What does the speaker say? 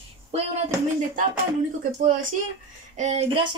Fue una tremenda etapa, lo único que puedo decir. Gracias.